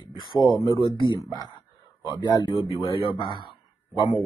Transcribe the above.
Before meruo dimkpa, ọ bịa lie obi wee yọba gwa m.